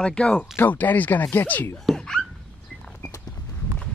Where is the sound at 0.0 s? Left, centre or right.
Centre.